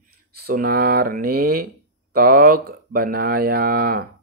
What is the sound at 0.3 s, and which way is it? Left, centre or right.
Speech, right.